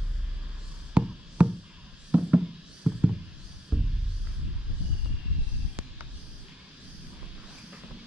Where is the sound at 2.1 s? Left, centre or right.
Right.